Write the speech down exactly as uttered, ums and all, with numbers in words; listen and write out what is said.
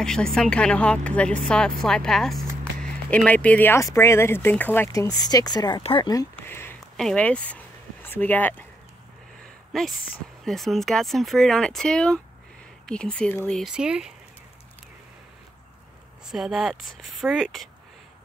Actually some kind of hawk, because I just saw it fly past. It might be the osprey that has been collecting sticks at our apartment. Anyways, so we got, nice. This one's got some fruit on it too. You can see the leaves here. So that's fruit.